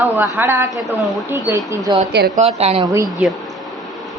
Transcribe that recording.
8:30 તો હું ઉઠી ગઈ હતી. જો અત્યારે કટાણે હોઈ ગયો.